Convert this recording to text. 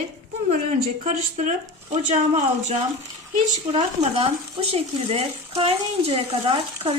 Bunları önce karıştırıp ocağıma alacağım. Hiç bırakmadan bu şekilde kaynayıncaya kadar karıştıracağım.